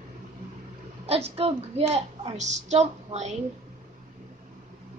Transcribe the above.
Let's go get our stunt plane.